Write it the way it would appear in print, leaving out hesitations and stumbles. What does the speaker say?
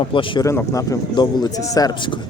Площі Ринок, напрямку до вулиці Сербської.